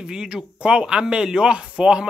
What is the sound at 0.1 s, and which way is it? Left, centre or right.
Speech, centre.